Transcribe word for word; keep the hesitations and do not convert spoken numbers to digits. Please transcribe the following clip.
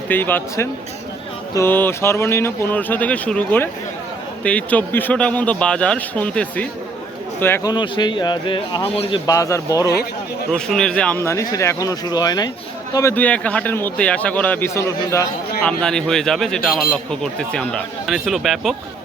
দেখতেই পাচ্ছেন। তো সর্বনিম্ন পনেরোশো থেকে শুরু করে তো এই চব্বিশশো টাকা মতো বাজার শুনতেছি। তো এখনও সেই আহ, যে আহামরি যে বাজার বড় রসুনের যে আমদানি সেটা এখনও শুরু হয় নাই। তবে দুই এক হাটের মধ্যেই আশা করা বিছন রসুনটা আমদানি হয়ে যাবে, যেটা আমার লক্ষ্য করতেছি আমরা। মানে ছিল ব্যাপক।